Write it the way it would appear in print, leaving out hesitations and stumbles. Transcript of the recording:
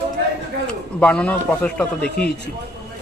বানানোর প্রসেসটা তো দেখিয়েছি।